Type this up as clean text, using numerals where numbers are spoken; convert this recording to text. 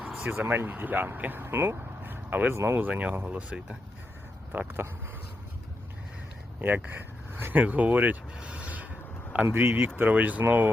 Всі земельні ділянки. Ну, а ви знову за нього голосуєте. Так-то. Як говорять, Андрій Вікторович знову.